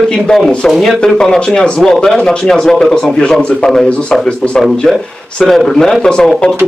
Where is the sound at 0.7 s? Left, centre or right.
Centre.